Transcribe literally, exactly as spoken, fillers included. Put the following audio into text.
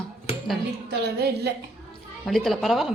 மல்லித்தழை இல்லை. மல்லித்தழை பரவாயில்ல.